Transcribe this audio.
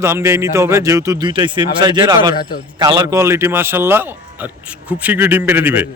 দাম দিয়ে নিতে হবে, যেহেতু দুইটাই সেম সাইজের, আবার কালার কোয়ালিটি মাশাআল্লাহ, আর খুব শীঘ্রই ডিম পেড়ে দিবে।